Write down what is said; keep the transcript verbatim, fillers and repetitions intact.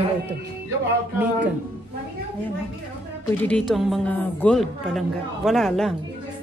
Ito. Mika. Ayan, oh. Pwede dito ang mga gold, palangga. Wala lang.